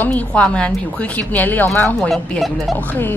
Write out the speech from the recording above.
ก็มีความงานผิวคือคลิปนี้เรียวมากหัวยังเปียกอยู่เลยโอเค